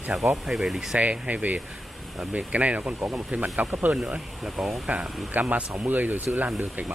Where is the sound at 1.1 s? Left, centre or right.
Right.